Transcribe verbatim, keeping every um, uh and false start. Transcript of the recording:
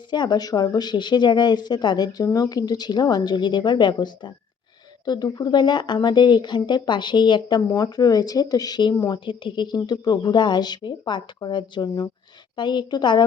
আবার সর্বশেষে যারা এসছে তাদের জন্যও কিন্তু ছিল অঞ্জলি দেবার ব্যবস্থা। তো দুপুরবেলা আমাদের এখানটায় পাশেই একটা মঠ রয়েছে, তো সেই মঠের থেকে কিন্তু প্রভুরা আসবে পাঠ করার জন্য, তাই একটু তাড়া।